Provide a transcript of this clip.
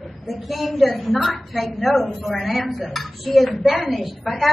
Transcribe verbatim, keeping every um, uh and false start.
The king does not take no for an answer. She is banished forever.